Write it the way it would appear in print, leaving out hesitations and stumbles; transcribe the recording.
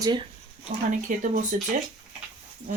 যে ওখানে খেতে বসেছে।